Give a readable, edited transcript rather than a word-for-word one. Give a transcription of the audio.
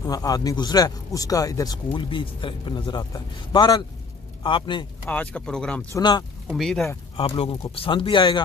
आदमी गुजरा है उसका इधर स्कूल भी इस तरह पर नज़र आता है। बहरहाल आपने आज का प्रोग्राम सुना, उम्मीद है आप लोगों को पसंद भी आएगा।